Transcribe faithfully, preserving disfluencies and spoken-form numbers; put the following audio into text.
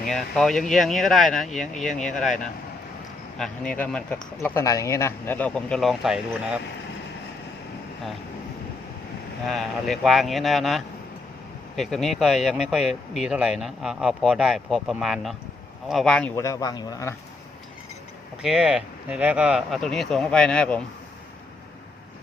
เงี้ยเขาเอียงเอียงอย่างนี้ก็ได้นะเอียงเอียงอย่างนี้ก็ได้นะ อ่ะอันนี้ก็มันก็ลักษณะอย่างนี้นะเดี๋ยวเราผมจะลองใส่ดูนะครับ อ่า อ่าเอาเหล็กวางอย่างนี้นะนะ เหล็กตัวนี้ก็ยังไม่ค่อยดีเท่าไหร่นะเอาเอาพอได้พอประมาณเนาะเอาเอาวางอยู่แล้ววางอยู่แล้วนะ โอเคนี่แล้วก็เอาตัวนี้ส่งเข้าไปนะครับผม